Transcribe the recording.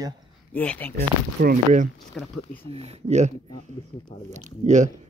Yeah, thanks. Yeah, put it on the ground. Just gotta put this in there. Yeah. This is part of the action. Yeah.